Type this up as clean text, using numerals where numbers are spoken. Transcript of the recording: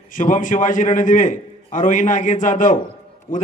Shubham Shivaji Randive, Arohi Nagesh Jadhav.